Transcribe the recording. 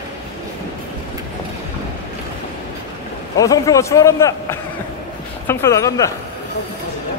성표가 추월한다. 성표 나간다.